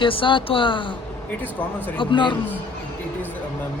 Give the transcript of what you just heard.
ಕೇಸಾ ಅಥವಾ It is common, sir. Abnormal. It is.